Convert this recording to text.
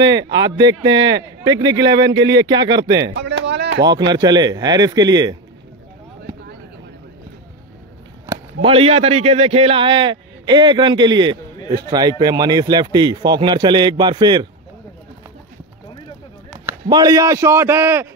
आज देखते हैं पिकनिक 11 के लिए क्या करते हैं। फॉकनर चले हैरिस के लिए, बढ़िया तरीके से खेला है 1 रन के लिए। स्ट्राइक पे मनीष लेफ्टी, फॉकनर चले एक बार फिर, बढ़िया शॉट है।